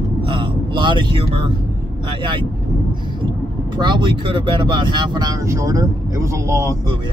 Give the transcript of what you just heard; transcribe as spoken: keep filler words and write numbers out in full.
A uh, lot of humor. I, I probably could have been about half an hour shorter. It was a long movie.